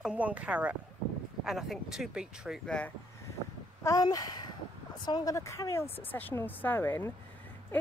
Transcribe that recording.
And one carrot, and I think two beetroot there. So I'm going to carry on successional sowing.